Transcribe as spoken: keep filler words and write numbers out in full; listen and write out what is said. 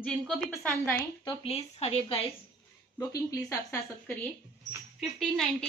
जिनको भी पसंद आए तो please hurry up guys, booking please आप साथ साथ करिए। Fifteen ninety.